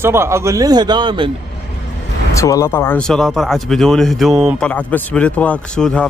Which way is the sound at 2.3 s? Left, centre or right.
Centre.